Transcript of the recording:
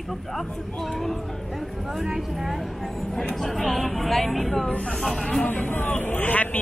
Op de achtergrond, een coronaatje naast je. En een soort van bij Mibo. Happy.